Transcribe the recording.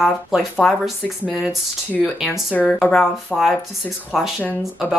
Like 5 or 6 minutes to answer around 5 to 6 questions about